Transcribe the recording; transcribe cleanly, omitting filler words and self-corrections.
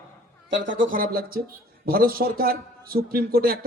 তাহলে তাকেও খারাপ লাগছে। ভারত সরকার সুপ্রিম কোর্টে একটা